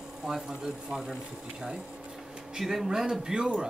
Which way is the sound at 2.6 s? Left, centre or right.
Centre.